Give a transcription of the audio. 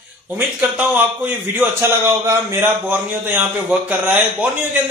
उम्मीद करता हूं आपको ये वीडियो अच्छा लगा होगा। मेरा बोर्नियो तो यहाँ पे वर्क कर रहा है। बोर्नियो के अंदर।